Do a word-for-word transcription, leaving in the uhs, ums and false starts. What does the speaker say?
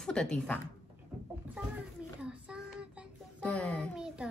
复的地方。对。